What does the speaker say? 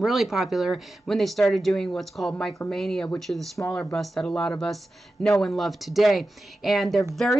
Really popular when they started doing what's called Micromania, which are the smaller busts that a lot of us know and love today. And they're very